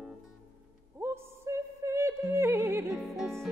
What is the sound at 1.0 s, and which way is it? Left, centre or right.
Music, right.